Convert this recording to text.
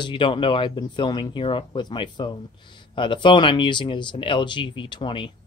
You don't know, I've been filming here with my phone. The phone I'm using is an LG V20.